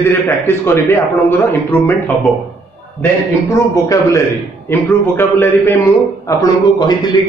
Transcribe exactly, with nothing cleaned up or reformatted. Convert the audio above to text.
ଧୀରେ ପ୍ରାକ୍ଟିସ କରିବେ, ଆପଣଙ୍କର ଇମ୍ପ୍ରୁଭମେଣ୍ଟ ହବ। Then improve vocabulary. Improve vocabulary ପାଇଁ ମୁଁ ଆପଣଙ୍କୁ କହିଥିଲି।